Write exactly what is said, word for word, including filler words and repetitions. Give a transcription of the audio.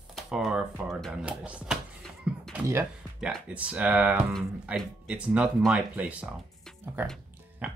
Far, far down the list. Yeah. Yeah, it's um, I it's not my playstyle. Okay. Yeah.